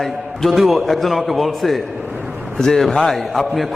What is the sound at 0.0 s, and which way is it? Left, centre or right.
A man's voice, centre.